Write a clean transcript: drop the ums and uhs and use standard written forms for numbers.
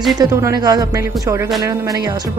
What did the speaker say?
थे तो उन्होंने कहा अपने लिए कुछ ऑर्डर कर लेना, तो मैंने यासर।